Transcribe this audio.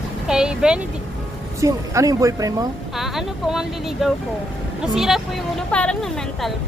Kay Benedict. Ano yung boyfriend mo? Ah, ano po, manliligaw ko. Nasira po yung ulo, parang na mental.